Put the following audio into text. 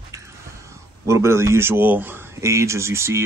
A little bit of the usual age, as you see.